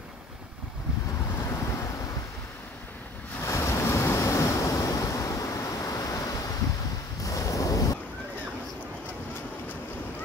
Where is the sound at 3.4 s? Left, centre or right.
Left.